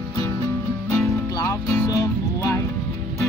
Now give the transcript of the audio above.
Clouds of white.